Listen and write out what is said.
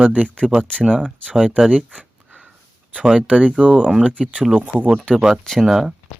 দেখতে পাচ্ছি না। 6 তারিখ, 6 তারিখেও আমরা কিচ্ছু লক্ষ্য করতে পারছি না।